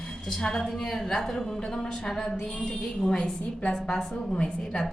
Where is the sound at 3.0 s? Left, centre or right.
Left.